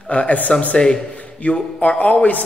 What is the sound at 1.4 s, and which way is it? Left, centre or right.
Speech, left.